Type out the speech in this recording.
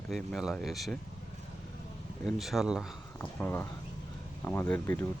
এই মেলায় এসে। ইনশাল্লাহ আপনারা আমাদের ভিডিও।